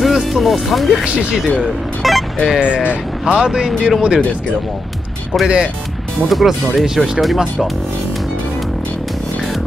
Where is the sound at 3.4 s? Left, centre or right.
Right.